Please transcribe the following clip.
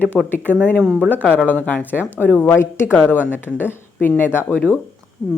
പൊട്ടിക്കുന്നതിന് മുമ്പുള്ള കളറുകളൊന്ന് കാണിച്ചു തരാം. ഒരു വൈറ്റ് കളർ വന്നിട്ടുണ്ട്. പിന്നെ ഇതാ ഒരു